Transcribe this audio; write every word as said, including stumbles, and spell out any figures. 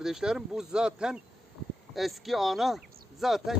Kardeşlerim, bu zaten eski ana zaten.